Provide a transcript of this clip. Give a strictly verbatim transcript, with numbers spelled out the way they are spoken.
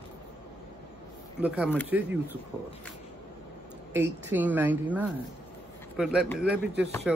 Look how much it used to cost. eighteen ninety-nine. But let me let me just show.